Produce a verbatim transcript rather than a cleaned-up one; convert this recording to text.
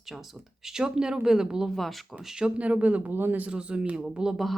Час. От. Що б не робили, було важко. Що б не робили, було незрозуміло, було багато.